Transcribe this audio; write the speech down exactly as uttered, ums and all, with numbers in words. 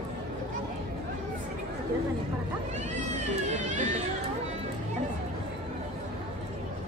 ¿Quieres venir para acá? Vente. Vente.